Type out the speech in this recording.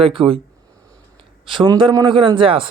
কই সুন্দর মনে করেন যে আছে।